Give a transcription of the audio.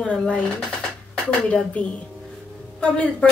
Alive, who would that be? Probably.